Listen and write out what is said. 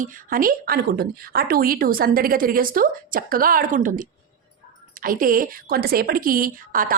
అని అనుకుంటుంది. అటు ఇటు సందడిగా తిరిగేస్తూ చక్కగా ఆడుకుంటుంది. అయితే కొంతసేపటికి ఆ